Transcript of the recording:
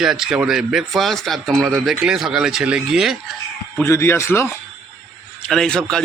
আজকে আমাদের ব্রেকফাস্ট। আর তোমরা তো দেখলে সকালে ছেলে গিয়ে পুজো দিয়ে আসলো। আর এইসব কাজ।